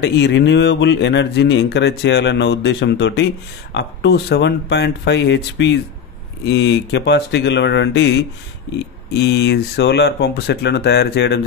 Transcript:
ఈ రెన్యూవబుల్ ఎనర్జీని ఎంకరేజ్ చేయాలన్న ఉద్దేశంతో up to 7.5 HP ఈ కెపాసిటీ గలటువంటి ఈ సోలార్ పంపు సెట్లను తయారు చేయడం.